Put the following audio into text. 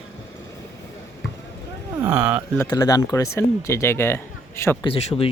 আল্লাহ তাআলা দান করেছেন, যে জায়গায় সব কিছু।